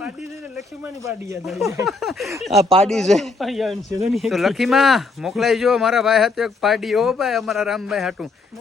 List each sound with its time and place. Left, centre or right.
1.9 s speech: centre
2.6 s speech: right
2.8 s speech: centre